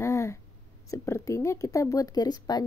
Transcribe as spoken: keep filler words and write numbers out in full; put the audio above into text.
Nah, sepertinya kita buat garis panjang.